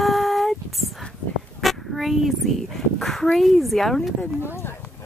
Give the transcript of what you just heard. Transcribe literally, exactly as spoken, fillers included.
Crazy, crazy. I don't even know.